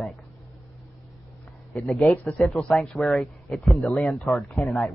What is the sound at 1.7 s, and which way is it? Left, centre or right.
A man's voice, centre.